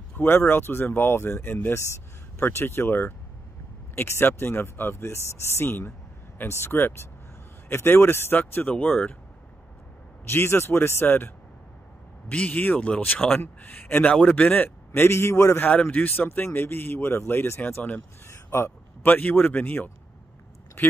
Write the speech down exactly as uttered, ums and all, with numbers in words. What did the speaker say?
Whoever else was involved in, in this particular accepting of, of this scene and script, if they would have stuck to the word, Jesus would have said, be healed, little John. And that would have been it. Maybe he would have had him do something. Maybe he would have laid his hands on him, uh, but he would have been healed.